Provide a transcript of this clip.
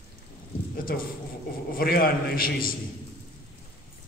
Это в реальной жизни.